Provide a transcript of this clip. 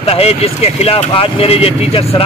है, जिसके खिलाफ आज मेरे ये टीचर।